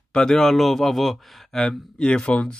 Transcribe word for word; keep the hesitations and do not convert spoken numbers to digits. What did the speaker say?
But there are a lot of other um, earphones.